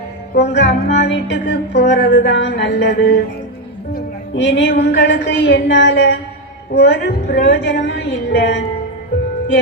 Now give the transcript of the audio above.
உங்க அம்மா வீட்டுக்கு போறது தான் நல்லது. இனி உங்களுக்கு என்னால ஒரு பிரயோஜனமும் இல்லை.